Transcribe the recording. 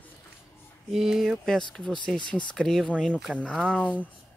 E eu peço que vocês se inscrevam aí no canal.